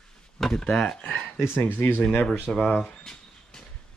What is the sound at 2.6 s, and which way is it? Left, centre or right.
Speech, centre.